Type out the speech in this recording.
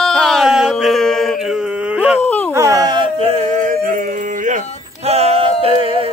Happy New Year! Happy New Year! Happy.